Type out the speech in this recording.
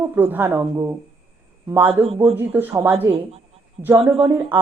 প্রধান অঙ্গ। মাদকবর্জিত সমাজে জনগণের।